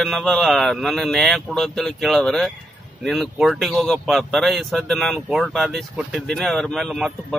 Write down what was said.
ಏನದಲ್ಲ, ನನಗೆ ನ್ಯಾಯ ಕೊಡು ಅಂತೇಳಿ ಕೇಳಿದ್ರೆ ನಿನ್ನ ಕೋರ್ಟಿಗೆ ಹೋಗಪ್ಪ ಅಂತಾರೆ. ಈ ಸದ್ಯ ನಾನು ಕೋರ್ಟ್ ಆದೇಶ ಕೊಟ್ಟಿದ್ದೀನಿ, ಅದ್ರ ಮೇಲೆ ಮತ್ತೆ.